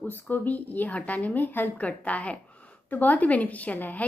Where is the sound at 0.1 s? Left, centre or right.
Left.